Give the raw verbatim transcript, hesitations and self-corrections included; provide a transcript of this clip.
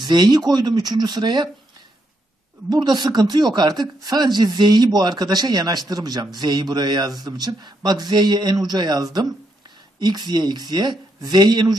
Z'yi koydum üçüncü sıraya. Burada sıkıntı yok artık. Sadece Z'yi bu arkadaşa yanaştırmayacağım. Z'yi buraya yazdığım için. Bak Z'yi en uca yazdım. X, Y, X, Y. Z'yi en uca